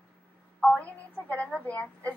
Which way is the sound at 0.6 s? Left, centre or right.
Left.